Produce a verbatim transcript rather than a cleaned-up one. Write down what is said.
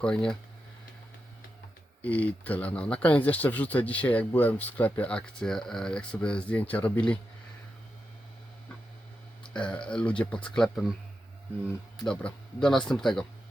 Spokojnie. I tyle. No. Na koniec jeszcze wrzucę dzisiaj, jak byłem w sklepie, akcję, e, jak sobie zdjęcia robili e, ludzie pod sklepem. Mm, Dobra, do następnego.